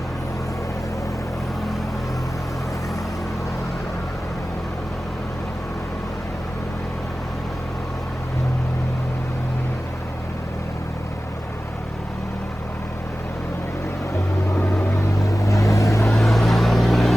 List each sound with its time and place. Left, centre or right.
15.2 s vehicle: left
16.0 s vehicle: centre